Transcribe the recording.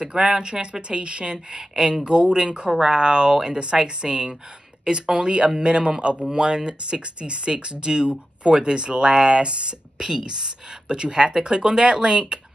The ground transportation and Golden Corral and the sightseeing is only a minimum of $166 due for this last piece. But you have to click on that link.